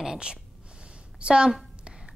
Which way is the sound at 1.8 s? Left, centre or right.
Right.